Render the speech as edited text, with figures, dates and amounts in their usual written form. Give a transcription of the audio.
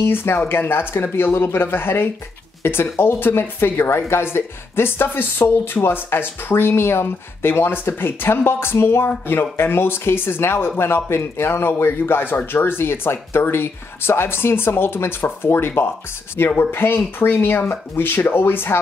Now, again, that's going to be a little bit of a headache. It's an ultimate figure, right, guys? This stuff is sold to us as premium. They want us to pay 10 bucks more. You know, in most cases now it went up in, I don't know where you guys are, Jersey, it's like 30. So I've seen some Ultimates for 40 bucks. You know, we're paying premium. We should always have